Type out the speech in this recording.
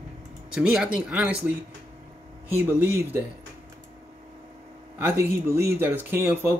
To me, I think honestly, he believes that. I think he believes that his kinfolk